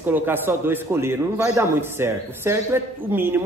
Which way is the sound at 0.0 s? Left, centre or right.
Centre.